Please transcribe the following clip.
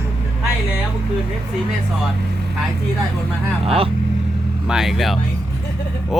ให้แล้วเมื่อคืน FC แม่สอด ขายที่ได้โอนมา5,000 เอามาอีกแล้ว โอ